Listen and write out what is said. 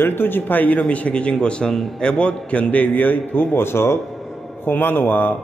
12지파의 이름이 새겨진 것은 에봇 견대 위의 두 보석 호마노와